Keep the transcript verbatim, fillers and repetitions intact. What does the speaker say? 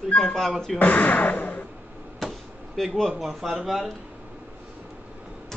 three point five on two hundred. Big whoop, wanna fight about it?